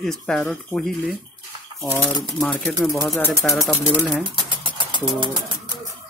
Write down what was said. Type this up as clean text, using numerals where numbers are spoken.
इस पैरोट को ही ले। और मार्केट में बहुत सारे पैरोट अवेलेबल हैं, तो।